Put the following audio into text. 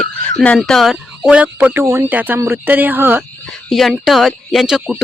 नंतर ओळख पटवून त्याचा मृतदेह यंटद यांच्या.